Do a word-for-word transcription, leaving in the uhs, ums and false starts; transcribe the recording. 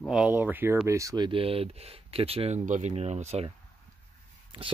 All over here basically did kitchen, living room, et cetera.